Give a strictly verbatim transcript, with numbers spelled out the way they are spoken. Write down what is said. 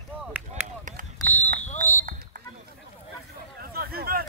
Good job.